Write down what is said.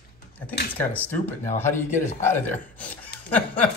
I think it's kind of stupid now. How do you get it out of there?